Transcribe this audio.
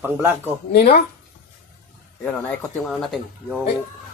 Pang vlog ko. Nino? Yun o, naikot yung ano natin. Yung